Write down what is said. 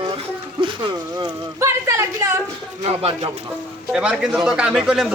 বাড়িতে লাগবি না। না, বাড়ি যাবো না। এবার কিন্তু তোকে আমি কইলাম।